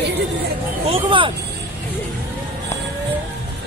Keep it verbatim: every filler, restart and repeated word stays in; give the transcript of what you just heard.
फूक मार।